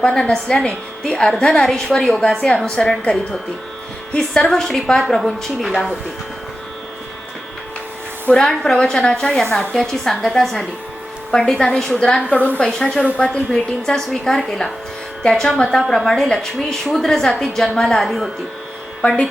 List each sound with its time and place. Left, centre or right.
0.0 s a woman's voice: centre
8.3 s a woman's voice: centre
19.0 s a woman's voice: centre